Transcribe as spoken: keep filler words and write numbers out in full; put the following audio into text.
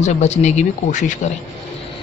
से बचने की भी कोशिश करें।